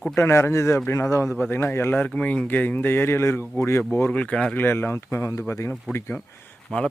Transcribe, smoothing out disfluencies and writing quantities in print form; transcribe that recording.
குட்டை நிறைஞ்சது அப்படின்னா தான் வந்து பார்த்திங்கன்னா எல்லாருக்குமே இங்கே இந்த ஏரியாவில் இருக்கக்கூடிய போர்கள் கிணறுகள் எல்லாத்துக்குமே வந்து பார்த்திங்கன்னா பிடிக்கும். மழை.